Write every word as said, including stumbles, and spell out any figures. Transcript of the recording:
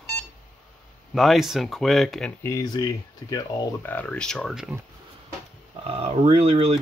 Nice and quick and easy to get all the batteries charging. Uh, really, really